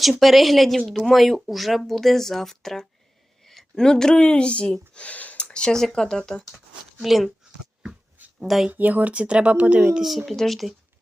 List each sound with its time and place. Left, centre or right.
0.2 s speech: centre
7.0 s speech: centre
8.4 s speech: centre
8.7 s speech: right
10.0 s speech: centre